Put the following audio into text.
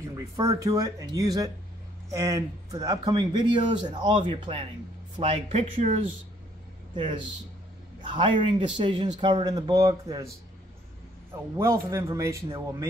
Can refer to it and use it. And for the upcoming videos and all of your planning, flag pictures, there's hiring decisions covered in the book, there's a wealth of information that will make